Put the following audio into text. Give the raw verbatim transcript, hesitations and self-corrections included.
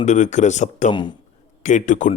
கொண்டிருக்கிற சப்தம் கேட்டுக்கொண்டு.